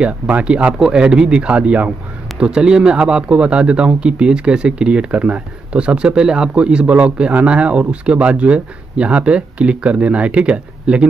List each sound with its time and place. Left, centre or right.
0.0 s a man's voice: centre